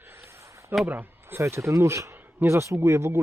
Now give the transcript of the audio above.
Dobra, słuchajcie, ten nóż nie zasługuje w ogóle.